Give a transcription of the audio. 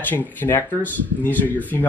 Matching connectors, and these are your female.